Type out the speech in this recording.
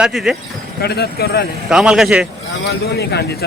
जाती ते? कडदात करू राहिले. कामाला कसे? आम्हाला दोन्ही कांदे.